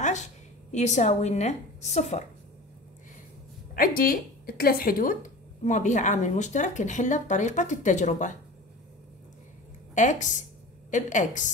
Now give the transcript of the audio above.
يساوي لنا 0. عندي ثلاث حدود ما بها عامل مشترك، نحلها بطريقة التجربة. X ب X.